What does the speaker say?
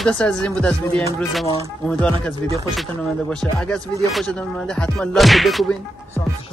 دوست عزیز، این بود از ویدیو امروز ما. امیدوارم که از ویدیو خوشتون اومده باشه. اگر از ویدیو خوشتون اومده حتما لایک بکوبین.